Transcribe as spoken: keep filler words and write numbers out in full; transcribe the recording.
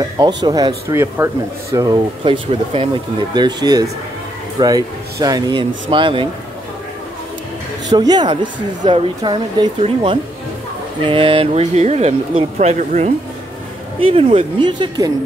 It also has three apartments, so a place where the family can live. There she is, bright, shiny, and smiling. So yeah, this is uh, retirement day thirty-one, and we're here in a little private room, even with music and